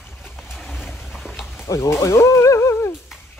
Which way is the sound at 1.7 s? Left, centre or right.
Left.